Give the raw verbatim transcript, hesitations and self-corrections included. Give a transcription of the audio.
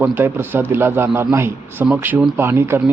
कोणताही प्रतिसाद दिला जाणार नाही. समक्ष येऊन पाहणी करणे.